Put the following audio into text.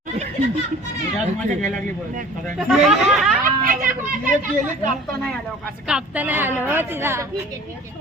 आज मजा घ्यायला लागली बरं सगळ्यांनी. गेले, कापता नाही आलं. कापता नाही आलं हो तिला. ठीक आहे, ठीक आहे.